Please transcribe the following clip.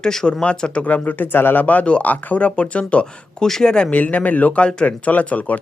সুরমা, চট্টগ্রাম রুটে জালালাবাদ ও আখাউড়া পর্যন্ত কুশিয়ারা মিল নামে লোকাল ট্রেন চলাচল করত।